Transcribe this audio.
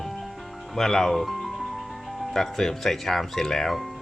เมื่อเรา ตักเสิร์ฟใส่ชามเสร็จแล้ว